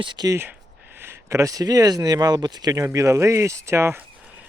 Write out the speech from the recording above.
Красивезний, мало бути таке в нього біле листя.